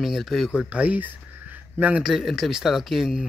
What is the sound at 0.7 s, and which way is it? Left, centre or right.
Speech, right.